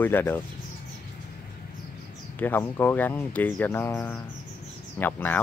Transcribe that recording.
Là được, chứ không cố gắng chi cho nó nhọc não.